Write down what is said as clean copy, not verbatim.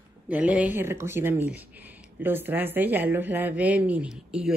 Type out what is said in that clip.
Ya le dejé recogida a Mili. Los trastes ya los lavé, miren. Y yo